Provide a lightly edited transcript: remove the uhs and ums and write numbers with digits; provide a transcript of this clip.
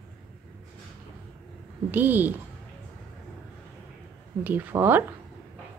D. D for